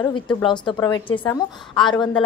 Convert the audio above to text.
With బ్లౌజ్తో provide చేసాము. 600.